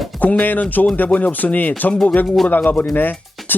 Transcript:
국내에는 좋은 대본이 없으니 전부 외국으로 나가버리네.